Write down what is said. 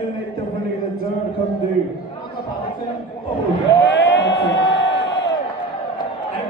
Differently than Derek couldn't do.